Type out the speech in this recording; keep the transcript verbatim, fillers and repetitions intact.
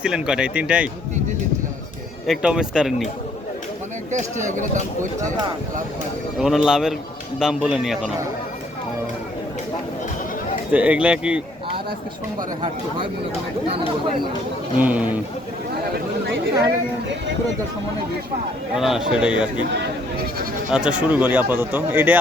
ছিলেন কয়টাই? তিনটাই? তিনটে নিচ্ছিলাম আজকে। একটাও বেচতে পারেননি? মানে ক্যাশ টাকা করে দাম করছে, লাভ হয়। কোনো লাভের দাম বলেনি এখনো। তো এগুলা কি? আর আজকে সোমবারে হাট তো হয়, মনে করেন একটু টানা বাজার না। হুম তাহলে পুরো দশ সমানে বেশি। না, সেটাই আর কি। আচ্ছা, শুরু করি আপাতত এটা।